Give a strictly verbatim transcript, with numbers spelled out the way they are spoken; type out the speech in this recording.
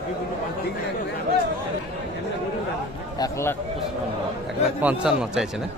এক লাখ পঁচপান্ন। এক লাখ পঞ্চান্ন চাইছে না?